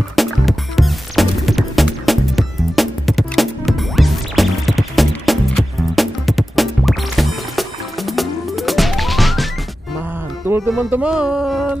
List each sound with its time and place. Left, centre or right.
0.1 s music: centre
10.5 s music: centre